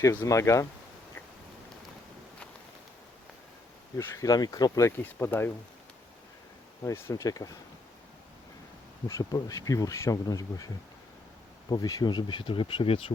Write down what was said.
Się wzmaga. Już chwilami krople jakieś spadają. No jestem ciekaw. Muszę śpiwór ściągnąć, bo się powiesiłem, żeby się trochę przewietrzył.